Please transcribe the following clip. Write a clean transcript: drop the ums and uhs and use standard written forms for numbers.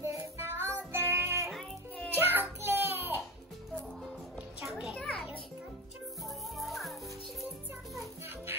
This is the order. Chocolate. Chocolate. Chocolate.